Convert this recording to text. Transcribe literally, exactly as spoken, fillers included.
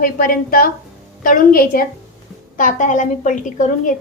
होईपर्यंत तळून घ्यायच्यात. तर आता ह्याला मी पलटी करून घेते.